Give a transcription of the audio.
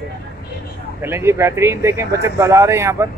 चलें जी, बेहतरीन। देखें बचत बाज़ार है यहाँ पर।